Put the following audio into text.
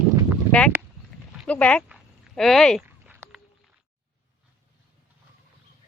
แบ็ค ลูกแบ็คเอ้ย